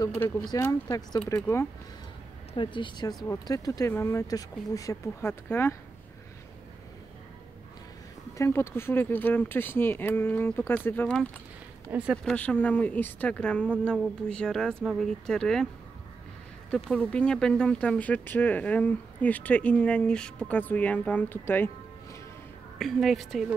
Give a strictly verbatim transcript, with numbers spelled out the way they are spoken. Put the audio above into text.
Dobrego wzięłam, tak, z dobrego. dwadzieścia złotych. Tutaj mamy też Kubusia Puchatka. Ten podkoszulek, jak wam wcześniej um, pokazywałam. Zapraszam na mój Instagram Modna Łobuziara z małej litery. Do polubienia będą tam rzeczy um, jeszcze inne niż pokazuję wam tutaj. Lifestyle.